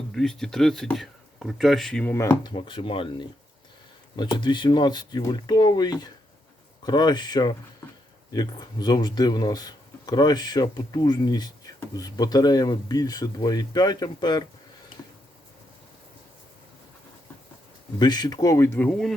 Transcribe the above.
230 крутящий момент максимальний. Значить, 18 вольтовий, краща, як завжди в нас, краща потужність з батареями більше 2,5 ампер. Безщітковий двигун.